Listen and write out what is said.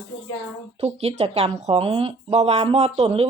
ทุกอย่าง ทุกกิจกรรมของบ่ว่า ม.ต้นหรือ